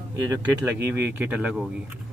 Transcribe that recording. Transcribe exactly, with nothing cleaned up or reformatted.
ये जो किट लगी हुई है, किट अलग होगी।